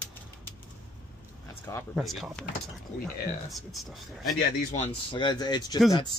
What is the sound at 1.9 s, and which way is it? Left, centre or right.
Speech, centre.